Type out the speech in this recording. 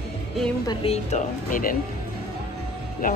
Y hay un perrito, miren.